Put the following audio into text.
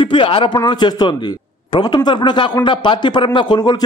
ఆరోపణలు చేస్తోంది. ప్రభుత్వం తరపున కాకుండా పార్టీ పరంగా కొనుగోలు.